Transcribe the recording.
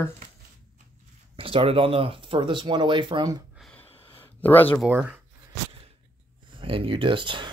Started on the furthest one away from the reservoir, and you just